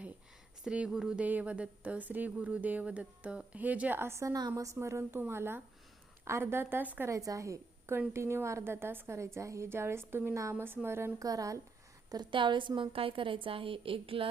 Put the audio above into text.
श्री गुरुदेव दत्त, श्री गुरुदेव दत्त हे जे असं नामस्मरण तुम्हाला अर्धा तास करायचं आहे, कंटिन्यू अर्धा तास करायचं आहे. ज्यावेळेस तुम्ही नामस्मरण कराल तर त्यावेळेस मग काय करायचं आहे, एक ग्लास.